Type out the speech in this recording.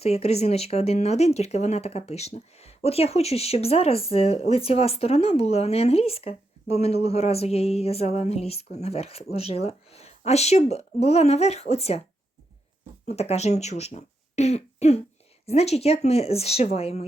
Це як резиночка один на один, тільки вона така пишна. От я хочу, щоб зараз лицьова сторона була не англійська, бо минулого разу я її в'язала англійську, наверх ложила, а щоб була наверх оця, така жемчужна. Значить, як ми зшиваємо?